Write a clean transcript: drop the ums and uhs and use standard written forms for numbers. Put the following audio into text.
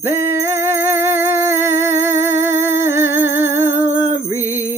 Valerie.